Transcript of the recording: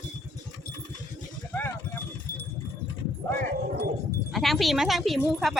มาทางพี้ มาทางพี้ หมู่เข้าไป